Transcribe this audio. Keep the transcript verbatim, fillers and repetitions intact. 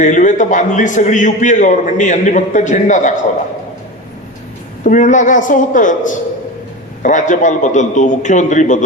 Railway तर बांधली सगळी युपीए गव्हर्नमेंटनी, यांनी फक्त झेंडा दाखवला. तर मी म्हणलं, अगं असं होतंच, राज्यपाल बदलतो, मुख्यमंत्री बदलतो.